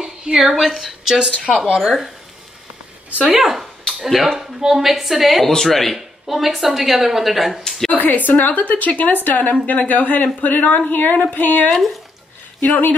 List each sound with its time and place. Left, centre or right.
0.0 s a sound: centre
0.6 s speech: centre
3.3 s speech: centre
4.4 s speech: centre
5.9 s speech: centre
7.6 s a sound: centre
7.9 s a woman's voice: left
11.7 s speech: centre